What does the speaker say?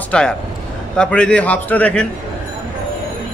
Tyre. তারপরে এই যে হাফসটা দেখেন।